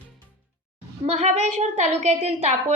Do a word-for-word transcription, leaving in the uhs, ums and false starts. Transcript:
महाबळेश्वर तालुक्यातील तापोळे.